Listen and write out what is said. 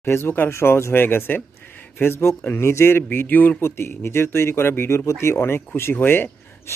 Facebook আরও সহজ হয়ে গেছে। ফেসবুক নিজের ভিডিওর প্রতি, নিজের তৈরি করা ভিডিওর প্রতি অনেক খুশি হয়ে।